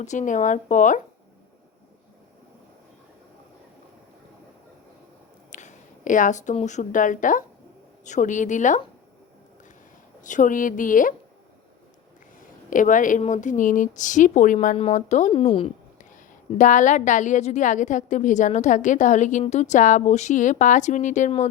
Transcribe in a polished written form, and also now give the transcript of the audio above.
কুচি নেওয়ার পর এই আস্ত মুসুর ডালটা ছড়িয়ে দিলাম। ছড়িয়ে দিয়ে এবার এর মধ্যে নিয়ে নিচ্ছি পরিমাণ মতো নুন। ডাল আর ডালিয়া যদি আগে থাকতে ভেজানো থাকে তাহলে কিন্তু চা বসিয়ে 5 মিনিটের মধ্যে।